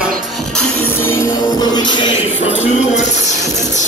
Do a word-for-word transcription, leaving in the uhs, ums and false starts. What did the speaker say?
Where we came from, two.